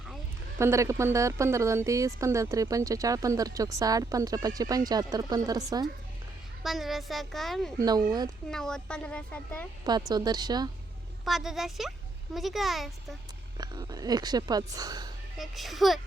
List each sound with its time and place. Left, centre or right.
0.6 s speech: centre
6.6 s speech: centre
7.8 s speech: centre
8.4 s speech: centre
10.1 s speech: centre
11.3 s speech: centre
13.6 s speech: centre
15.4 s speech: centre